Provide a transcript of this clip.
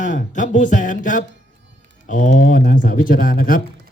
คำภูแสนครับ อ๋อนางสาววิชรานะครับ